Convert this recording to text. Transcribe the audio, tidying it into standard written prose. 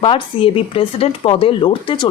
বার CAB president পদে লড়তে।